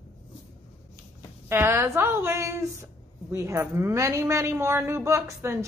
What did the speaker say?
As always, we have many, many more new books than